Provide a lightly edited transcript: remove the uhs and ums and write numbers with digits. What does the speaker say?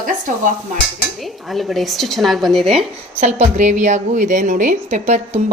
ಇವಾಗ stove off ಮಾಡ್ತೀವಿ. ಆಲೂಗಡ್ಡೆ ಎಷ್ಟು ಚೆನ್ನಾಗಿ ಬಂದಿದೆ, ಸ್ವಲ್ಪ ಗ್ರೇವಿಯಾಗೂ ಇದೆ ನೋಡಿ. ಪೆಪ್ಪರ್ ತುಂಬ.